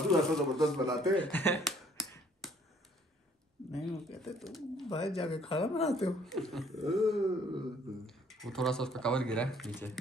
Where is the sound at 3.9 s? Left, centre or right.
Centre.